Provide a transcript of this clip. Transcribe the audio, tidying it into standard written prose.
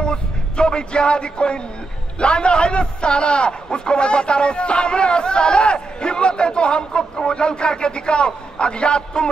जो भी जिहादी कोई लाना है ना साला, उसको मैं बता रहा हूँ, सामने आओ साले, हिम्मत है तो हमको ललकार के दिखाओ। अब या तुम।